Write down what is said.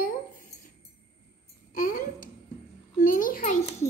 And mini high heels.